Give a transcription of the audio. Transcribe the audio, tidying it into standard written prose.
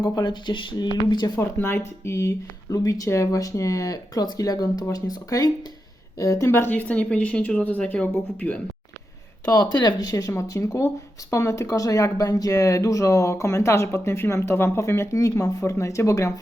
Go polecić, jeśli lubicie Fortnite i lubicie właśnie klocki Lego, to właśnie jest ok. Tym bardziej w cenie 50 zł, za jakiego go kupiłem. To tyle w dzisiejszym odcinku. Wspomnę tylko, że jak będzie dużo komentarzy pod tym filmem, to Wam powiem, jaki nick mam w Fortnite, bo gram w